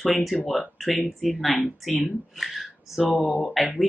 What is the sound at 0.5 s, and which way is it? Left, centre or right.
Speech, centre.